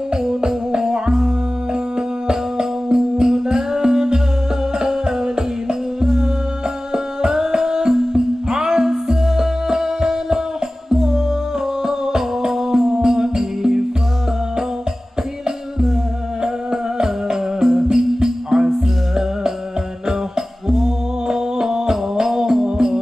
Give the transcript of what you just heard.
عوننا لله، عسى نحظى بفضل الله، عسى نحظى.